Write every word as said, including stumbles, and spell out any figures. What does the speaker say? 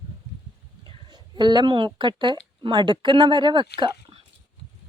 എല്ലാം മൂക്കട്ടെ, മടുക്കുന്നവരെ വെക്കാം.